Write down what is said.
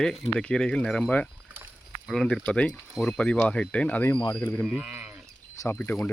இந்த கீரைகள் நிரம்ப வளர்ந்திருப்பதை ஒரு பதிவாக இட்டேன். அதையும் மாடுகள் விரும்பி சாப்பிட்டு கொண்டு.